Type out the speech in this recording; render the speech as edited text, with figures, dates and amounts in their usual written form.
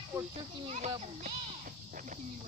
Or Turkey mi huevo. Turkey mi.